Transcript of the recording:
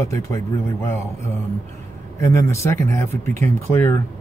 They played really well. And then the second half, it became clear.